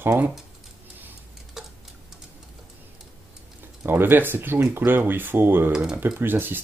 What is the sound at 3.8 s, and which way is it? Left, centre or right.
Speech, right.